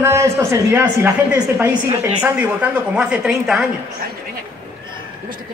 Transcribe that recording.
Nada de esto servirá si la gente de este país sigue pensando y votando como hace 30 años.